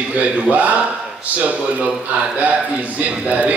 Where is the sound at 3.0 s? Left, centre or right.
Right.